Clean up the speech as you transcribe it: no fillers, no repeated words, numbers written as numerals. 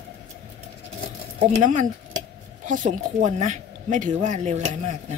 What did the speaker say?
อมน้ำมัน พอสมควรนะไม่ถือว่าเลวร้ายมากนะ